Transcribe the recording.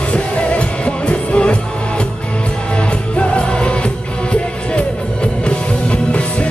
Bądź mój.